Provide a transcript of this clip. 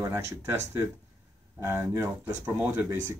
And actually test it and, you know, just promote it basically.